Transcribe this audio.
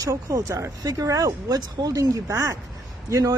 chokeholds are. Figure out what's holding you back. You know,